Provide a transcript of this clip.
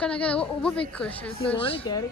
Gonna get a whoopee cushion. You want to get it?